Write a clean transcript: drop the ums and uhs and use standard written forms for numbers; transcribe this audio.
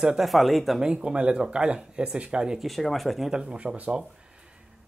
Eu até falei também como é eletrocalha, essas carinhas aqui, chega mais pertinho, tá, para mostrar o pessoal.